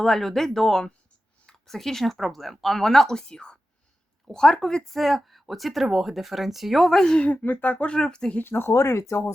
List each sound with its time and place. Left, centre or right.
0.0 s speech: centre
7.3 s speech: left
7.9 s speech: centre
8.4 s speech: left
8.7 s speech: left